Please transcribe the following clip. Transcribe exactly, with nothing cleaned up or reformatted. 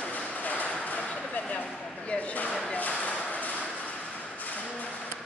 It should have been down. Yeah, it should have been down.